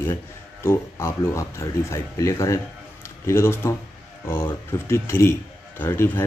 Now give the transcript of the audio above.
है, तो आप लोग 35 प्ले करें, ठीक है दोस्तों। और 53 35।